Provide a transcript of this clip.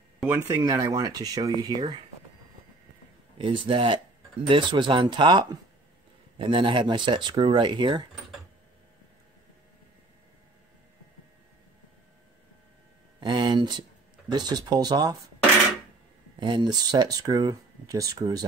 One thing that I wanted to show you here is that this was on top, and then I had my set screw right here. And this just pulls off, and the set screw just screws